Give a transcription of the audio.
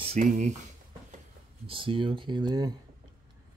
See? You see okay there?